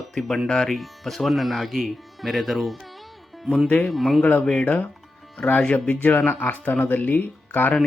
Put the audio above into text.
ಭಕ್ತಿ ಭಂಡಾರಿ ಬಸವಣ್ಣನಾಗಿ ಮೆರೆದರು. ಮುಂದೆ ಮಂಗಳವೇಡ ರಾಜ ಬಿಜ್ಜಳನ ಆಸ್ಥಾನದಲ್ಲಿ.